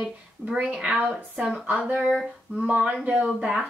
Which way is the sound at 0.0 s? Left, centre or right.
Right.